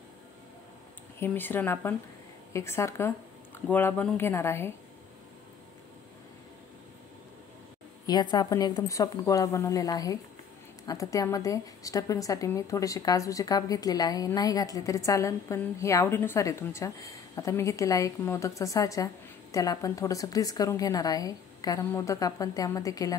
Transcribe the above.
हे मिश्रण आपण एकसारखं गोळा बनवून घेणार आहे. याचा आपण एकदम सॉफ्ट गोळा बनवलेला आहे. आता त्यामध्ये स्टफिंगसाठी मी थोडेसे काजूचे काप घेतलेले आहे, नाही घातले तरी चालेल, पण हे आवडीनुसार आहे तुमच्या. आता मी घेतलेला आहे एक मोदकचा साचा, त्याला आपण थोडंसं ग्रीस करून घेणार आहे, कारण मोदक आपण त्यामध्ये केल्या.